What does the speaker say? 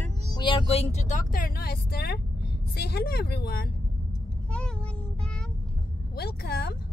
We are going to doctor, no Esther? Say hello everyone. Hello everyone. Welcome.